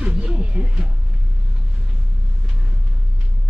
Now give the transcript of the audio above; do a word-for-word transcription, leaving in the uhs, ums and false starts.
扶手。